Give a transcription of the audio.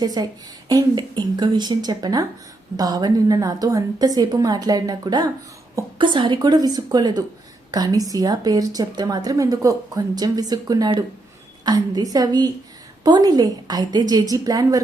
చేశాయి. అండ్ ఇంకో విషయం చెప్పనా, బావ నిన్న నాతో అంతసేపు మాట్లాడినా కూడా ఒక్కసారి కూడా విసుక్కోలేదు. కానీ సియా పేరు చెప్తే మాత్రం ఎందుకో కొంచెం విసుక్కున్నాడు అంది సవి. పోనీలే, అయితే జేజీ ప్లాన్.